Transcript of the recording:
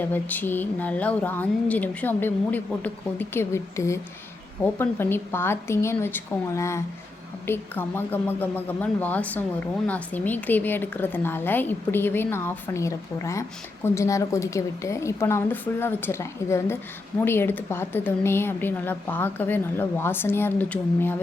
வச்சு நல்லா ஒரு 5 நிமிஷம் அப்படியே மூடி போட்டு கொதிக்க விட்டு ஓப்பன் பண்ணி பார்த்தீங்கன்னு வச்சுக்கோங்களேன், அப்படியே கம கம கம கமன்னு வாசம் வரும். நான் செமி கிரேவியாக எடுக்கிறதுனால இப்படியவே நான் ஆஃப் பண்ணிட போகிறேன். கொஞ்ச நேரம் கொதிக்க விட்டு இப்போ நான் வந்து ஃபுல்லாக வச்சிடுறேன். இதை வந்து மூடி எடுத்து பார்த்ததுன்னே அப்படியே நல்லா பார்க்கவே நல்லா வாசனையாக இருந்துச்சு உண்மையாகவே.